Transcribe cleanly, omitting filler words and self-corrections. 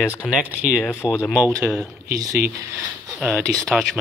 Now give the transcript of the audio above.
There's connect here for the motor easy detachment.